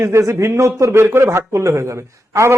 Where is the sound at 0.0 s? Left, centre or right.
Right.